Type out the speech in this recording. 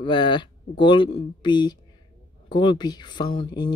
The gold be found in.